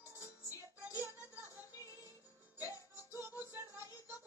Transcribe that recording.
Siempre viene tras de mí, que no estuvo cerradito.